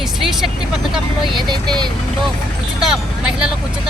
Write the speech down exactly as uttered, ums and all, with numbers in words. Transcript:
ఈ స్త్రీ శక్తి పథకంలో ఏదైతే ఉందో, ఉచిత మహిళలకు ఉచిత.